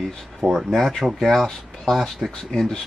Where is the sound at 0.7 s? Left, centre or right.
Centre.